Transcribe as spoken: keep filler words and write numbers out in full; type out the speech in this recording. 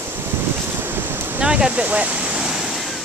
Now I got a bit wet.